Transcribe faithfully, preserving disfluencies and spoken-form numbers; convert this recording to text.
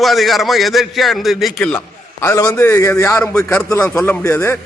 சர்வாதிகாரமாக எதேச்சியாக இருந்து நீக்கிடலாம். அதில் வந்து யாரும் போய் கருத்துலாம் சொல்ல முடியாது.